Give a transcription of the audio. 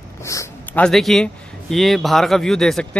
आज देखिए ये बाहर का व्यू देख सकते।